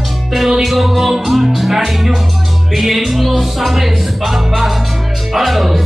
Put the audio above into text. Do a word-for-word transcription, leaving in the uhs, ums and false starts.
Te lo digo con cariño, bien lo sabes, papá. Ahora todos.